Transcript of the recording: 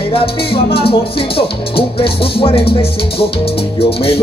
Cooperativa Mamoncito cumple sus 45 y yo me lo